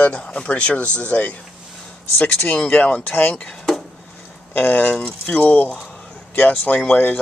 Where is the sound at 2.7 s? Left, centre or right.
Left.